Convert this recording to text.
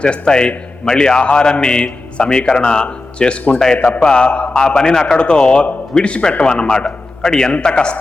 చేస్తాయి, మళ్ళీ ఆహారాన్ని సమీకరణ చేసుకుంటాయి తప్ప ఆ పనిని అక్కడితో విడిచిపెట్టవన్నమాట. కాబట్టి ఎంత కష్టం.